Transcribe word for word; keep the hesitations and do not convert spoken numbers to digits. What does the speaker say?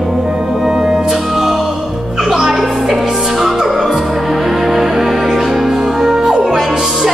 My face grows gray when.